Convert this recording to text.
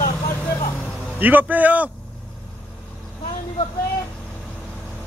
이거 빼요? 사장님 이거 빼.